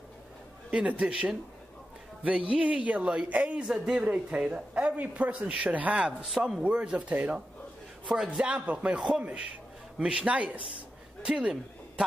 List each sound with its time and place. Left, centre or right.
0.7 s a man's voice: right
3.6 s a man's voice: centre
4.0 s a man's voice: centre
8.4 s a man's voice: right